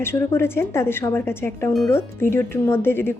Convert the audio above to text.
শুরু করেছেন তাদের সবার কাছে একটা অনুরোধ, ভিডিওটির মধ্যে যদি